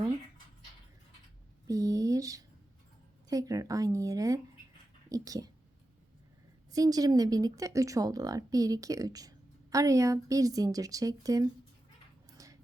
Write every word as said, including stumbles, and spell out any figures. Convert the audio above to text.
Bir, tekrar aynı yere iki. Zincirimle birlikte üç oldular. bir, iki, üç. Araya bir zincir çektim.